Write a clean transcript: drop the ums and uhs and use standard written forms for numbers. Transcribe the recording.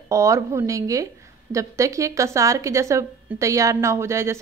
और भूनेंगे जब तक ये कसार के जैसा तैयार ना हो जाए, जैसे।